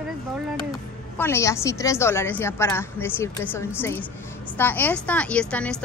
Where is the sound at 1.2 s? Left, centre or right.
Centre.